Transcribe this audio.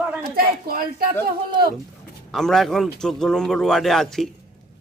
আচ্ছা, এই কলটা তো হলো। আমরা এখন 14 নম্বর ওয়ার্ডে আছি।